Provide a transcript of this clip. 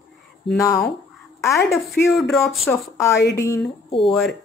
Now add a few drops of iodine over